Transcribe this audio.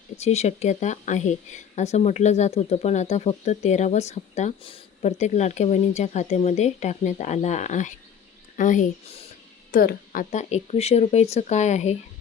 शक्यता आहे असं म्हटलं जात होतं, पण आता फक्त 13वाच हप्ता प्रत्येक लाडक्या बहिणींच्या खात्यामध्ये टाकण्यात आला आहे. तर आता 2100 रुपयाचं काय आहे?